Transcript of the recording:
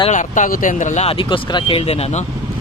ಅರ್ಥ ಆಗುತ್ತೆ ಅಂದ್ರಲ್ಲ, ಅದಕ್ಕೋಸ್ಕರ ಕೇಳಿದೆ ನಾನು.